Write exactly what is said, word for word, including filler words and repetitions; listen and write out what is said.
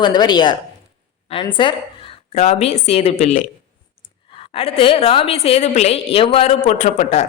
வந்தவர் யார்? ஆன்சர் ராபி சேதுப்பிள்ளை. அடுத்து ராபி சேதுப்பிள்ளை எவ்வாறு போற்றப்பட்டார்?